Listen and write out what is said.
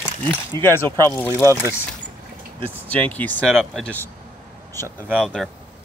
You guys will probably love this janky setup. I just shut the valve there.